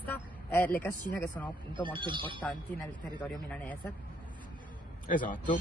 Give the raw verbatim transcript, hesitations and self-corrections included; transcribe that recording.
E le cascine che sono appunto molto importanti nel territorio milanese. Esatto.